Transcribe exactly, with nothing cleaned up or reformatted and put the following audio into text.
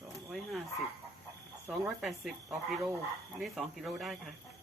สองร้อยห้าสิบ สองร้อยแปดสิบต่อกิโล นี่สองกิโลได้ค่ะ